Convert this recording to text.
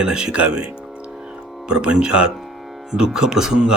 शिकावे. प्रपंचात दुःख प्रसंग.